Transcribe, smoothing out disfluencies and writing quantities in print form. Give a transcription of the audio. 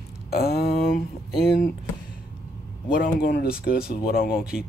And what I'm going to discuss is what I'm going to keep